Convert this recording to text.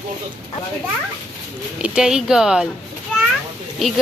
এটা ইগল।